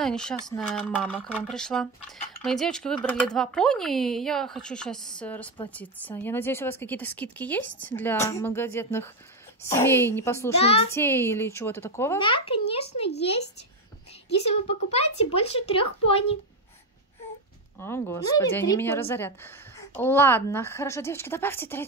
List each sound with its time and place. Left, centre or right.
0.0 s a woman's voice: centre
14.5 s a woman's voice: centre
17.7 s speech: centre